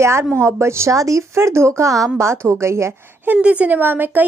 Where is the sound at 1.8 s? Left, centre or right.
Right.